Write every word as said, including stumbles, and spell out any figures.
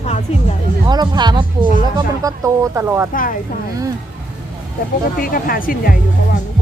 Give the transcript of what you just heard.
ผ่าชิ้นใหญ่อยู่ อ๋อเราผ่ามาปลูกแล้วก็มันก็โตตลอด ใช่ใช่ อืม แต่ปกติก็ผ่าชิ้นใหญ่อยู่เพราะว่าหนู